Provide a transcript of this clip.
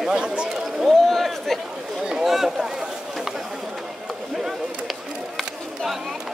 おー、きつい。